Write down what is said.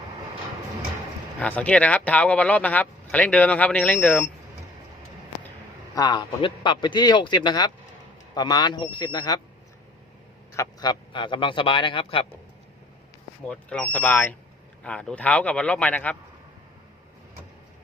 สังเกตนะครับ เท้ากับวันรอบนะครับคันเร่งเดิมนะครับวันนี้คันเร่งเดิม ผมจะปรับไปที่60นะครับ ประมาณ60นะครับ ขับกำลังสบายนะครับขับ โหมดกำลังสบาย ดูเท้ากับวันรอบใหม่นะครับ